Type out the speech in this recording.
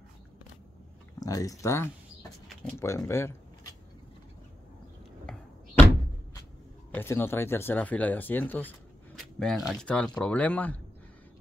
Ahí está, como pueden ver. Este no trae tercera fila de asientos. Vean, aquí estaba el problema.